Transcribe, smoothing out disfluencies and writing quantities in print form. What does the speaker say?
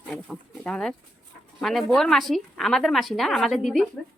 এই দেখো, এটা আমাদের মানে বোর মাসি, আমাদের মাসি না, আমাদের দিদি।